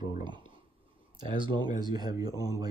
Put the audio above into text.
Problem. As long as you have your own.